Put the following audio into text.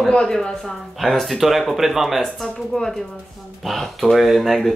Pogodila sam. Pa ja sam ti to rekao pre 2 meseca. Pa pogodila sam. Pa to je negde.